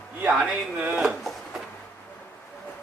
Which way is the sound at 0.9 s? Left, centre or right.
Centre.